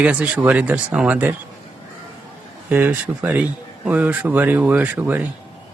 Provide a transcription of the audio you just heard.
গাছে সুপারি ধরছে আমাদের, এই সুপারি, ওই সুপারি, ওই সুপারি।